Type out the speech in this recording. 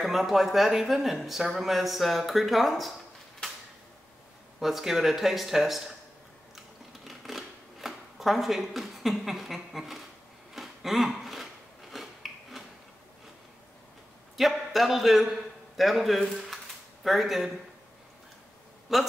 Them up like that even and serve them as croutons. Let's give it a taste test. Crunchy. Yep, that'll do. That'll do. Very good. Let's